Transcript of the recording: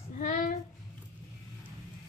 হ্যাঁ।